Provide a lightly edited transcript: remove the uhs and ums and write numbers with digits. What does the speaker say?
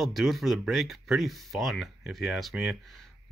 I'll do it for the break. Pretty fun, if you ask me.